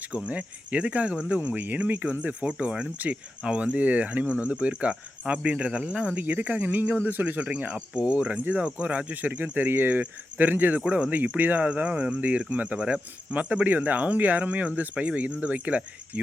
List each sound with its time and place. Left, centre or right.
0.3 s speech: right
6.2 s speech: right
7.1 s speech: right
7.3 s speech: right
10.8 s speech: right
11.3 s speech: right